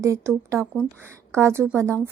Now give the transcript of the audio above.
तूप टाकून काजू बदाम.